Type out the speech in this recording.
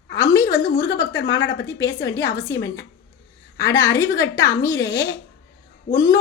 அமீர் வந்து முருக பக்தர் மாநாடை பற்றி பேச வேண்டிய அவசியம் என்ன? அட அறிவு கட்ட அமீரே,